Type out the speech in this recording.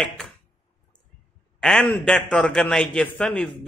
And that organization is